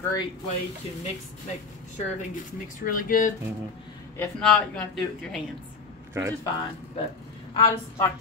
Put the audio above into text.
Great way to mix, make sure everything gets mixed really good. If not, you're going to have to do it with your hands, which is fine. But I just like